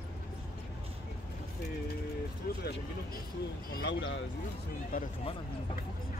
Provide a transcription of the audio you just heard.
Estuvo otro día estuvo con Laura hace un par de semanas, vino por aquí.